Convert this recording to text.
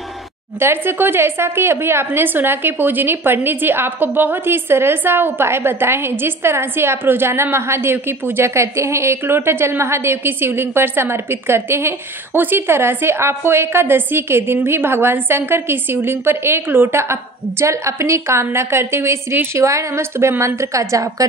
दर्शकों, जैसा कि अभी आपने सुना कि पूजनीय पंडित जी आपको बहुत ही सरल सा उपाय बताए हैं। जिस तरह से आप रोजाना महादेव की पूजा करते हैं, एक लोटा जल महादेव की शिवलिंग पर समर्पित करते हैं, उसी तरह से आपको एकादशी के दिन भी भगवान शंकर की शिवलिंग पर एक लोटा जल अपनी कामना करते हुए श्री शिवाय नमस्तुभ्यं मंत्र का जाप कर।